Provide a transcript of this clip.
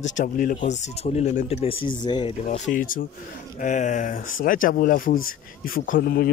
Sijabulile because sitholile lento besizele, bafethu. Singajabula futhi if ukhona omunye.